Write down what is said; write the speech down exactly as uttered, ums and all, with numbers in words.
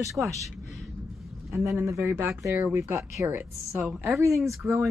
Squash. And then in the very back there, we've got carrots. So everything's growing.